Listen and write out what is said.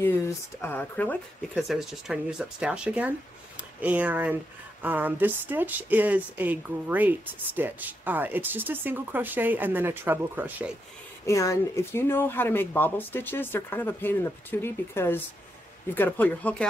Used acrylic because I was just trying to use up stash again. And this stitch is a great stitch. It's just a single crochet and then a treble crochet. And if you know how to make bobble stitches, they're kind of a pain in the patootie because you've got to pull your hook out.